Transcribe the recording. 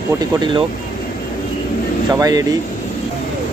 কোটি কোটি লোক, সবাই রেডি।